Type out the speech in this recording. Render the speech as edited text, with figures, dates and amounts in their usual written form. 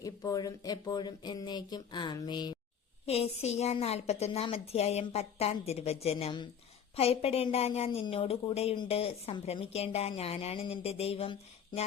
ഇപ്പോഴും എപ്പോഴും എന്നേക്കും. ആമേൻ. ഏശയ്യാ 41-ാം അധ്യായം 10-ാം തിരുവചനം. ഭയപ്പെടേണ്ട, ഞാൻ നിന്നോടുകൂടെയുണ്ട്. സംഭ്രമിക്കേണ്ട, ഞാനാണ് നിന്റെ ദൈവം. ഞാൻ